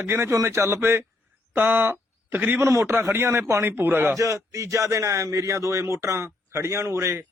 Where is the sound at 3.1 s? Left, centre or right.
Right.